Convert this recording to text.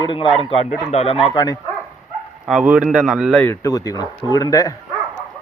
വീട് നിങ്ങളാരും കണ്ടിട്ടുണ്ടാവില്ല. നോക്കാണി, ആ വീടിന്റെ നല്ല ഇട്ട് കുത്തിക്കണം. വീടിന്റെ.